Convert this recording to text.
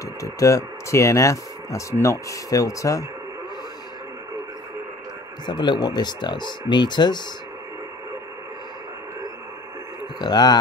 TNF, that's notch filter. Let's have a look what this does. Meters. Look at that.